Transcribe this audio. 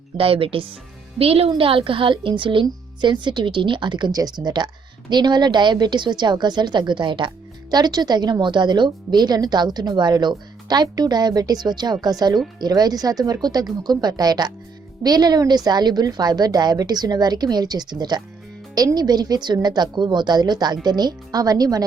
Diabetes. బీర్లో ఉండే alcohol insulin సెన్సిటివిటీని అధికం చేస్తుందట. దీనివల్ల డయాబెటిస్ వచ్చే అవకాశాలు తగ్గుతాయట. తరచూ తగిన మోతాదులో బీర్లను తాగుతున్న వారిలో టైప్ 2 డయాబెటిస్ వచ్చే అవకాశాలు 25% వరకు తగ్గుముఖం పట్టాయట. బీర్లలో ఉండే soluble fibre diabetes ఉన్న వారికి మేలు చేస్తుందట. ఎన్ని బెనిఫిట్స్ ఉన్న తక్కువ మోతాదులో తాగితేనే అవన్నీ మన